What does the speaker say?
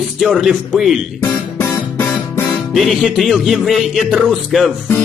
Стерли в пыль. Перехитрил еврей этрусков.